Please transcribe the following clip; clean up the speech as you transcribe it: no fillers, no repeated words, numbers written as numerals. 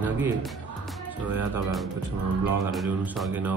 कि। सो यहाँ तपाईँहरूको छेउमा ब्लगहरू ल्याउनु सकेन।